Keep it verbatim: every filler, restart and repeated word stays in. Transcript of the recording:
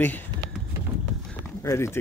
Ready to